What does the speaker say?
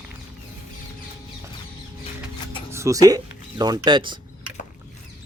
Susie, don't touch.